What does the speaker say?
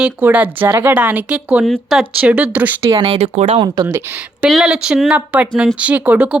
కూడా జరగడానికి కొంత చెడు దృష్టి అనేది కూడా ఉంటుంది. పిల్లలు చిన్నప్పటి నుంచి కొడుకు.